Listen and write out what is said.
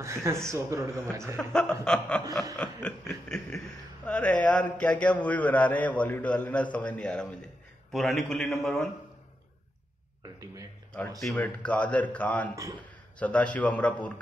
100 करोड़ कमा जाए। अरे यार क्या क्या मूवी बना रहे हैं बॉलीवुड वाले ना, समझ नहीं आ रहा मुझे। पुरानी कुली number 1, ultimate, ultimate, Kader Khan, Sadashiv Amrapur.